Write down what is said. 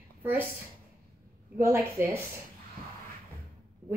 First, you go like this.